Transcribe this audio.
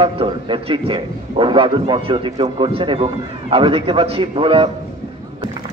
নেতৃত্বে অভিবাদন মঞ্চ অতিক্রম করছেন এবং আমরা দেখতে পাচ্ছি ভোলা।